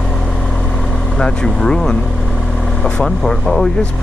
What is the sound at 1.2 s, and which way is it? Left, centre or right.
Speech, centre.